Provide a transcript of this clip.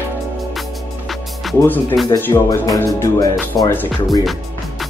What were some things that you always wanted to do as far as a career?